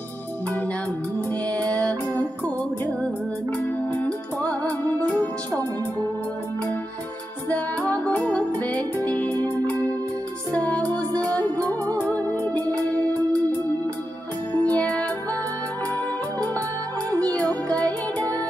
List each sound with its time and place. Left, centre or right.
1.5 s music: centre
7.4 s music: centre
9.3 s music: right
9.7 s music: centre
14.5 s music: centre
17.1 s music: centre